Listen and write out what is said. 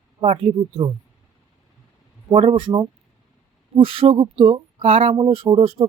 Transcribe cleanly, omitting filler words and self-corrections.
পাটলিপুত্র। পরের প্রশ্ন, পুষ্যগুপ্ত কার আমলে সৌরাষ্ট্র